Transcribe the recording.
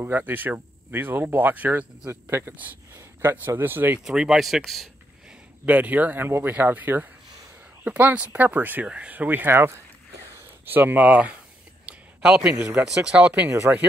We've got these here, these little blocks here, the pickets cut. So this is a 3x6 bed here, and what we have here, we planted some peppers here. So we have some jalapenos. We've got 6 jalapenos right here.